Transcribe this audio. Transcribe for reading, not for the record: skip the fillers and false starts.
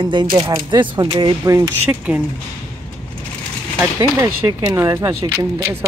And then they have this one, they bring chicken. I think that's chicken. No, that's not chicken. That's